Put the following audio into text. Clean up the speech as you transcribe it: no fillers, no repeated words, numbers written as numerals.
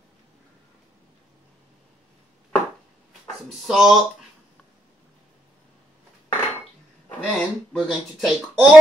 Some salt. Then we're going to take all